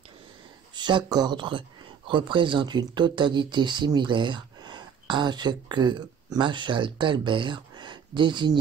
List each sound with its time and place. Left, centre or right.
0.7 s speech: centre